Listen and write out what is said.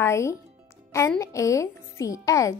I N A C H.